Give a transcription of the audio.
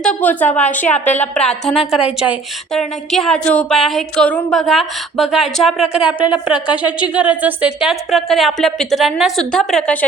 पोचावा अशी आपल्याला प्रार्थना करायची आहे. तर नक्की हा जो उपाय आहे करून बघा. बघा, ज्या प्रकारे आपल्याला प्रकाशाची गरज असते त्याच प्रकारे आपल्या पितरांना सुद्धा प्रकाशाची.